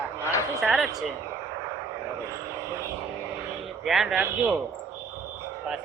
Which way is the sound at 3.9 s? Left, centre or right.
Centre.